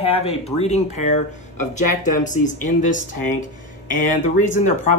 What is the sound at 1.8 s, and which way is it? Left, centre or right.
Speech, left.